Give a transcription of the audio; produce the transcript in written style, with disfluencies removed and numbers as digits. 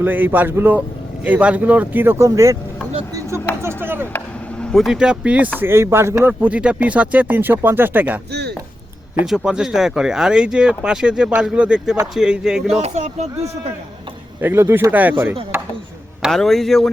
এই বাঁশগুলোর কি রকম রেট? 350 টাকা রেট। প্রতিটা পিস, এই বাঁশগুলোর প্রতিটা পিস হচ্ছে 350 টাকা। জি। 350 টাকা করে। আর এই যে পাশে যে বাঁশগুলো দেখতে পাচ্ছি, এই যে এগুলো আছে আপনার 200 টাকা। এগুলো 200 টাকা করে। 200 টাকা, 200। আর ওই যে উনি